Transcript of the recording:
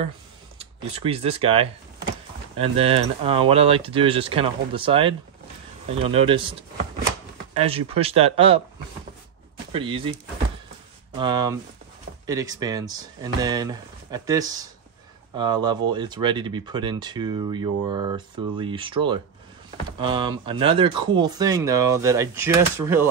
You squeeze this guy, and then what I like to do is just kind of hold the side, and you'll notice as you push that up, pretty easy, it expands. And then at this level, it's ready to be put into your Thule stroller. Another cool thing though that I just realized.